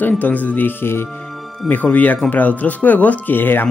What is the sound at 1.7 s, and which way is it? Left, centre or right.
Speech, left.